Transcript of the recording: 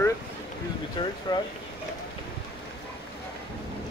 Excuse me, turrets, frog.